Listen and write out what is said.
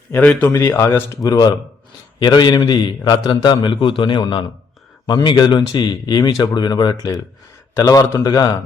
29 August గురువారం. 28 రాత్రంతా మెలకువతోనే ఉన్నాను. మమ్మీ గదిలోంచి ఏమీ చప్పుడు వినబడట్లేదు. తెల్లవారుతుండగా.